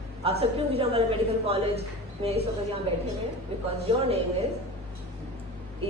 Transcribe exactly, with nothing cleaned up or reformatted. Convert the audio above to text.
आप सब क्यों गुजरांवाला मेडिकल कॉलेज में इस वक्त यहाँ बैठे हुए हैं? Because your name is.